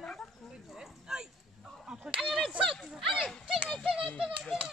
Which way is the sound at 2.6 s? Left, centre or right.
Centre.